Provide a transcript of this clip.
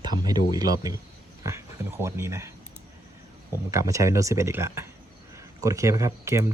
ทำให้ดูอีกรอบหนึ่งอ่ะขึ้นโค้ดนี้นะ ผมกลับมาใช้ Windows 11 อีกแล้ว กดเคไปครับเกม